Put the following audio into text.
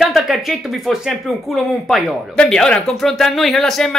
Tanto a calcetto vi fu sempre un culo come un paiolo. Ben via, ora in confronto a noi che la San.